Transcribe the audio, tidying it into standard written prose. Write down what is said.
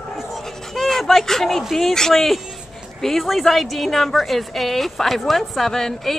Hey, I'd like you to meet Beasley. Beasley's ID number is A5178.